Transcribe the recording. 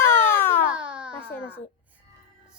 Nasi, nasi.